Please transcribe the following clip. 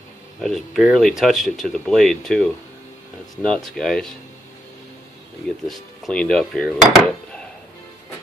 I just barely touched it to the blade too. That's nuts, guys. Let me get this cleaned up here a little bit.